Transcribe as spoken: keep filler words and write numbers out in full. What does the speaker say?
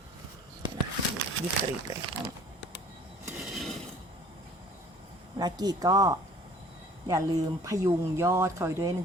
นี่กรีดเลย แล้วกรีดก็ อย่าลืมพยุงยอดเขาด้วยนะ